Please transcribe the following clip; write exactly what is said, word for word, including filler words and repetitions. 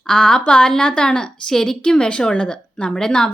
ആ പാലിനകത്താണ് ശരിക്കും വിഷമുള്ളത്. നമ്മുടെ നവ്യ.